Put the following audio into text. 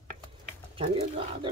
يعني.